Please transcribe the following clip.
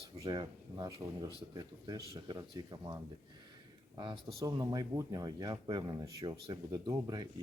Вже нашого університету теж гравці команди. А стосовно майбутнього, я впевнений, що все буде добре.